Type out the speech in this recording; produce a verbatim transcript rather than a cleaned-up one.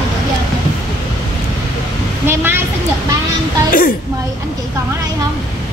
Ngày mai sinh nhật ba anh Tí, mời anh chị còn ở đây không?